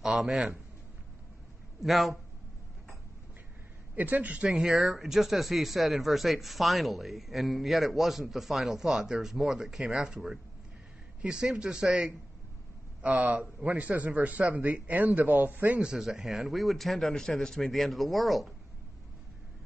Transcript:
Amen. Now, it's interesting here, just as he said in verse 8, finally, and yet it wasn't the final thought. There's more that came afterward. He seems to say, when he says in verse 7, the end of all things is at hand, we would tend to understand this to mean the end of the world.